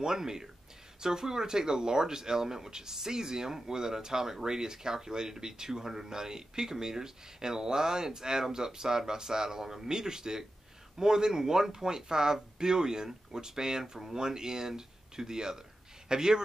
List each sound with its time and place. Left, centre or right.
0.0 s speech: centre